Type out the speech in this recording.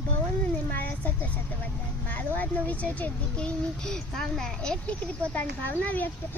ભવનને મારા સત સત વંદન. મારો આજનો વિષય છે દીકરીની ભાવના. એક દીકરી પોતાની ભાવના વ્યક્ત.